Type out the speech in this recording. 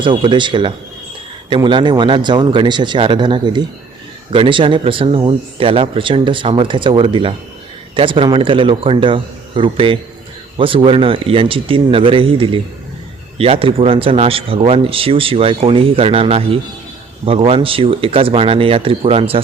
उपदेश केला. त्या मुलाने वनात जाऊन गणेशाची आराधना केली. गणेशाने प्रसन्न होऊन त्याला प्रचंड सामर्थ्याचा वर दिला. त्याचप्रमाणे त्याला लोखंड, रुपे व सुवर्ण यांची तीन नगरेही दिली. या त्रिपुरांचा नाश भगवान शिवशिवाय कोणीही करणार नाही. भगवान शिव एकाच बाणाने या त्रिपुरांचा.